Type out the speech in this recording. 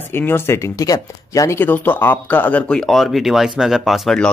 In your setting, ठीक है। यानी कि दोस्तों आपका अगर कोई और भी डिवाइस में अगर पासवर्ड